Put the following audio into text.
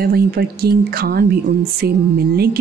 वहीं पर किंग खान भी उनसे मिलने के